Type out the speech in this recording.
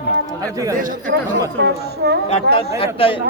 একটা।